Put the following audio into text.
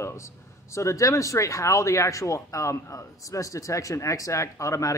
So to demonstrate how the actual Smiths Detection Xact automatic